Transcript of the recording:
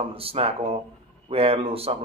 To snack on. We had a little something.